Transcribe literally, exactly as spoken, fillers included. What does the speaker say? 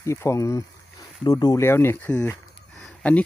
ที่พอง ดูดูแล้วเนี่ยคือ อันนี้